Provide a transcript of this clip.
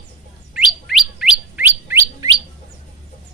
(no speech)